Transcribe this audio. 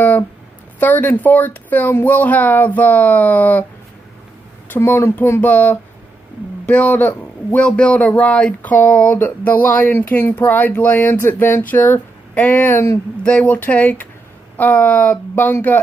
Third and fourth film will have Timon and Pumbaa build a ride called the Lion King Pridelands Adventure, and they will take Bunga